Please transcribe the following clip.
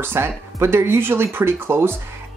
but they're usually pretty close.